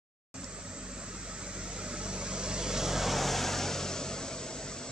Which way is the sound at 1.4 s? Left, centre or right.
Right.